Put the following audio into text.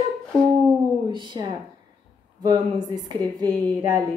Puxa. Vamos escrever a